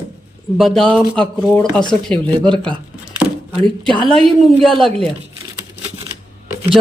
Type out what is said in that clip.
बदाम, अक्रोड असं ठेवलं आहे बरं का. आणि त्यालाही मुंग्या लागल्या.